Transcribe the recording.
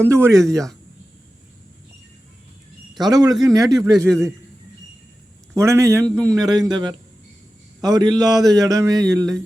சொந்த ஊர் எதுயா? கடவுளுக்கு நேட்டிவ் பிளேஸ் எது? உடனே எங்கும் நிறைந்தவர், அவர் இல்லாத இடமே இல்லை.